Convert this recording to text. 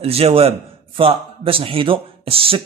الجواب. فباش نحيدو الشك.